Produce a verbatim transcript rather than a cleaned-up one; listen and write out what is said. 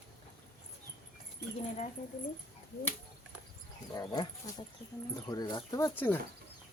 এখানে রাখে দিলি। বাবা, ধরে রাখতে পারছি না।